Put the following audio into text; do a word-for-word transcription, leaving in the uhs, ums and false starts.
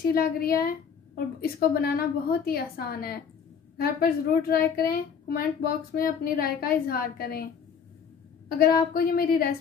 अच्छी लग रही है और इसको बनाना बहुत ही आसान है। घर पर ज़रूर ट्राई करें। कमेंट बॉक्स में अपनी राय का इजहार करें। अगर आपको ये मेरी रेसिपी।